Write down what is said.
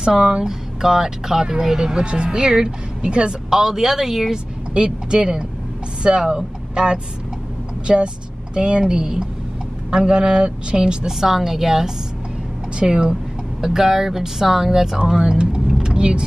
Song got copyrighted, which is weird because all the other years it didn't. So that's just dandy. I'm gonna change the song, I guess, to a garbage song that's on YouTube.